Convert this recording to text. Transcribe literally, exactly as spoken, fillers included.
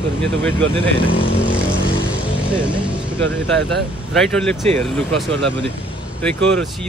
मेरो त वेट गर्दैन होइन। त्यही हेर्ने स्कुटर यता यता राइट र लेफ्ट चाहिँ हेर्नु क्रस गर्दा पनि त्यो एकहोरो।